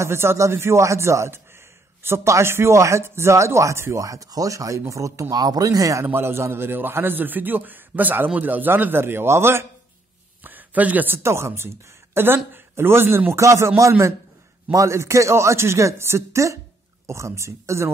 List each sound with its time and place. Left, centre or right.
0.0 s speech: right
4.0 s speech: right
6.0 s a man's voice: right
10.4 s a sound: right
11.2 s speech: right